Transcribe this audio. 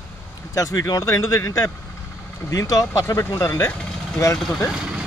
చాలా స్వీట్గా ఉంటుంది. రెండోది ఏంటంటే దీంతో పచ్చడి పెట్టుకుంటారండి ఈ వెరైటీ తోటి.